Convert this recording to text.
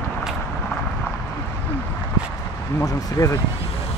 Мы можем срезать.